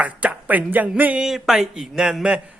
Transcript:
จะเป็นอย่างนี้ไปอีกนานไหม